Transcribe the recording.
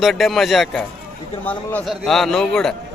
దొడ్డే మజాక. నువ్వు కూడా.